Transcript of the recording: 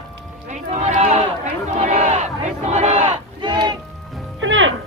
발송하라! 발송하라! 발송하라! 하나!